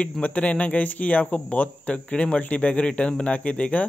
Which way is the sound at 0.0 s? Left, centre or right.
Left.